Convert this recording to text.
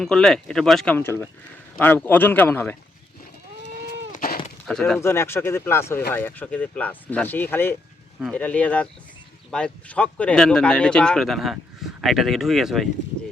করলে এটা বয়স কেমন চলবে আর ওজন কেমন হবে? আচ্ছা দেন। এটার ওজন 100 কেজি প্লাস হবে ভাই, 100 কেজি প্লাস। দেন। খাসি খালি এটা নিয়ে যা ভাই শখ করে দেন দেন দেন, এটা চেঞ্জ করে দেন। হ্যাঁ, আরেকটা দিকে ঢুকে গেছে ভাই।